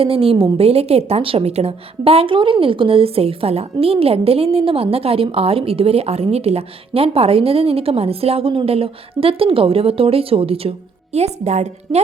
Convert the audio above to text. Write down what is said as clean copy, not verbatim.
നീ മുംബൈയിലേക്ക് എത്താൻ ശ്രമിക്കണം. ബാംഗ്ലൂരിൽ നിൽക്കുന്നത് സേഫ് അല്ല. നീ ലണ്ടനിൽ നിന്ന് വന്ന കാര്യം ആരും ഇതുവരെ അറിഞ്ഞിട്ടില്ല. ഞാൻ പറയുന്നത് നിനക്ക് മനസ്സിലാകുന്നുണ്ടല്ലോ? ദത്തൻ ഗൗരവത്തോടെ ചോദിച്ചു. യെസ് ഡാഡ്, ഞാൻ